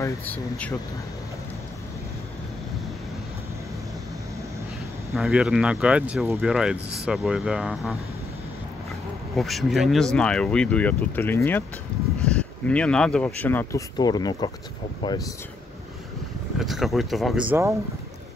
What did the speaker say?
Он что-то, наверное, нагадил, убирает за собой, да, ага. В общем, я не знаю, выйду я тут или нет. Мне надо вообще на ту сторону как-то попасть. Это какой-то вокзал.